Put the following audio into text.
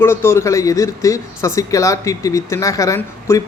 முக்குலத்தோர்களை எதிர்த்து சசிகலா, டிடிவி தினகரன், குறிப்பாக.